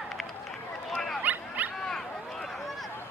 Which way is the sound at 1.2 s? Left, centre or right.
Right.